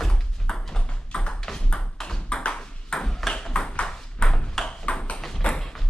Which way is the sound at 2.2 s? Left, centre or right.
Left.